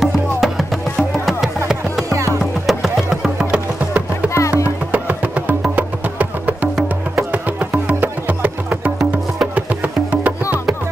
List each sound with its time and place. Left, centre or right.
0.0 s music: centre
2.0 s music: right
2.6 s music: centre
4.3 s music: left
4.9 s music: right